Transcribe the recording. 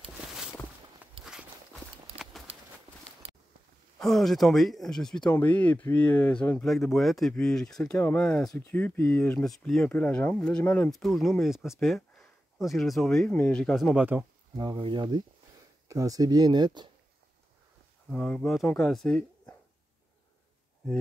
Oh, j'ai tombé, je suis tombé et puis sur une plaque de boîte et puis j'ai crissé le camp vraiment sur le cul puis je me suis plié un peu la jambe. Là j'ai mal un petit peu au genou mais c'est pas super. Je pense que je vais survivre mais j'ai cassé mon bâton. Alors regardez, cassé bien net. Alors, bâton cassé.